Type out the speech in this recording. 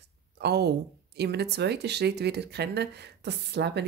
Auch in einem zweiten Schritt wird erkennen, dass das Leben